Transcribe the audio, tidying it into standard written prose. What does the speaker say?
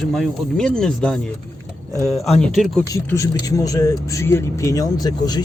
Mają odmienne zdanie, a nie tylko ci, którzy być może przyjęli pieniądze, korzyści.